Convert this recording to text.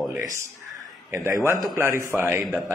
And I want to clarify that